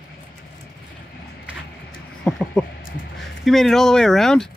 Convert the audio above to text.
You made it all the way around?